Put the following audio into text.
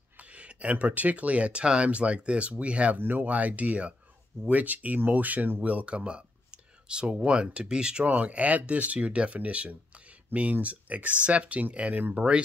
And particularly at times like this, we have no idea which emotion will come up. So one, to be strong, add this to your definition, means accepting and embracing.